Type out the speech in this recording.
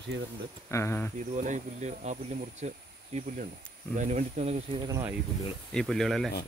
കൃഷി ചെയ്തിട്ടുണ്ട്. ഇതുപോലെ ഈ പുല്ല്, ആ പുല്ല് മുറിച്ച് ഈ പുല്ലുണ്ട്, അതിന് വേണ്ടിയിട്ടാണ് കൃഷി ചെയ്തേക്കണ ഈ പുല്ലുകൾ. ഈ പുല്ലുകളല്ലേ?